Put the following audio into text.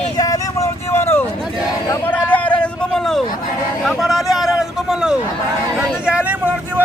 చేయాలి మూడు జీవోను కాపాడాలి, ఆర్ఆర్ఎస్ భూములను కాపాడాలి, ఆర్ఆర్ఎస్ భూములను రద్దు చేయాలి, మూడు జీవో.